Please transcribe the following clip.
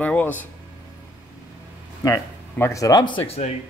I was. All right, like I said, I'm 6'8".